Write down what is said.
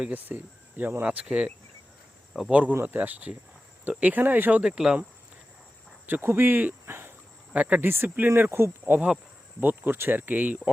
গেছি, যেমন আজকে বরগুনাতে আসছি। তো এখানে এসেও দেখলাম যে খুবই একটা ডিসিপ্লিনের খুব অভাব বোধ করছে আর কি এই।